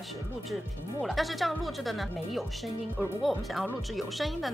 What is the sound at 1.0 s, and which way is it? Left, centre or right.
Speech, centre.